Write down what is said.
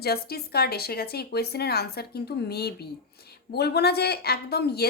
Justice card এসে গেছে, এই কোয়েশ্চেনের আনসার কিন্তু মেবি। বলবো না যে একদম।